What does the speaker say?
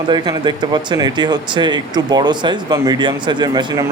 আমাদের এখানে দেখতে পাচ্ছেন এটি হচ্ছে একটু বড় সাইজ বা মিডিয়াম সাইজের মেশিন। আমরা।